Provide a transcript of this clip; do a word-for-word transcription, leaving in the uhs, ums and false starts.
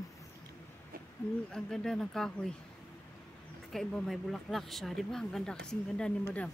Ang, ang ganda ng kahoy. Kakaiba, may bulaklak siya, di ba? Ang ganda, kasing ganda ni Madam.